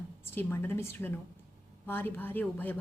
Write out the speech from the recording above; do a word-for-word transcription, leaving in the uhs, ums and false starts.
శ్రీ మండనమిశ్రులను వారి భార్య ఉభయ.